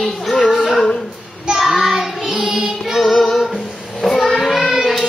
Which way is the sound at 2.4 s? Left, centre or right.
Centre.